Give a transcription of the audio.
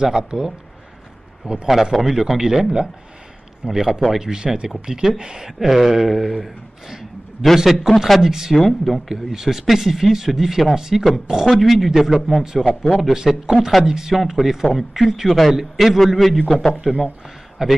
Un rapport. Je reprends la formule de Canguilhem, là, dont les rapports avec Lucien étaient compliqués. De cette contradiction, donc il se spécifie, se différencie comme produit du développement de ce rapport, de cette contradiction entre les formes culturelles évoluées du comportement avec